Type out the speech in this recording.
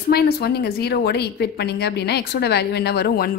Minus 1 நீங்கள் 0ஓட equate பண்ணீங்க அப்படின்னா எக்ஸோட வேல்யூ என்ன வரும்? 1.